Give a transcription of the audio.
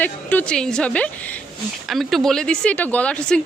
একটু চেঞ্জ হবে, আমি একটু বলে দিচ্ছি। এটা গলাটা হচ্ছে।